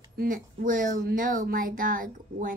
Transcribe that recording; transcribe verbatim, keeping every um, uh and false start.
N- will know my dog when.